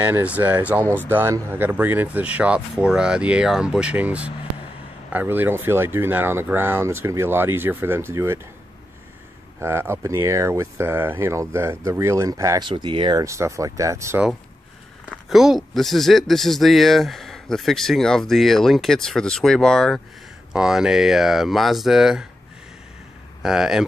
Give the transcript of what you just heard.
Is almost done. I got to bring it into the shop for the A-arm bushings. I really don't feel like doing that on the ground. It's going to be a lot easier for them to do it up in the air with you know, the real impacts with the air and stuff like that. So cool. This is it. This is the fixing of the link kits for the sway bar on a Mazda.